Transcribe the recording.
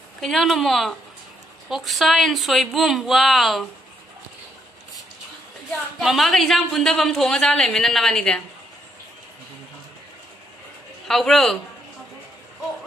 ꯀꯩ ꯏꯟꯖꯥꯡꯅꯣ ꯃꯣ? ꯑꯣꯛꯁꯥ ꯑꯦꯟ ꯁꯣꯏꯕꯨꯝ. ꯋꯥꯎ. ꯃꯃꯥꯒ ꯏꯟꯖꯥꯡ ꯄꯨꯟꯗꯕ ꯑꯃ ꯊꯣꯡꯉ ꯆꯥ ꯂꯩꯔꯝꯃꯦ ꯅꯪ ꯅꯕꯥꯅꯤꯗꯤ. ꯍꯥꯎꯕ꯭ꯔꯣ?